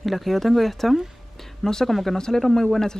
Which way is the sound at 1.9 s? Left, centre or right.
Centre.